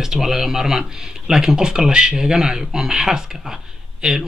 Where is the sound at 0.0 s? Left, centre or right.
Centre.